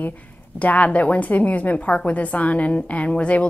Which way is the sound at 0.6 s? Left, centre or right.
Left.